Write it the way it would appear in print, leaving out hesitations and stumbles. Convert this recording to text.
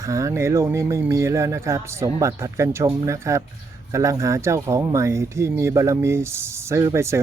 หาในโลกนี้ไม่มีแล้วนะครับ สมบัติผัดกันชมนะครับกำลังหาเจ้าของใหม่ที่มีบารมีซื้อไปเสริม